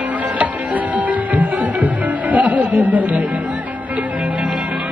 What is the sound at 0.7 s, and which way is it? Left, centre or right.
Music, right.